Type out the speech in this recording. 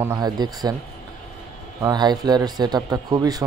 মনে হয় দেখছেন। ওনার হাই ফ্লায়ারের সেট আপটা খুবই সুন্দর।